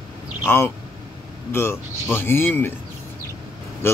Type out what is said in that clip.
I'm the behemoth. The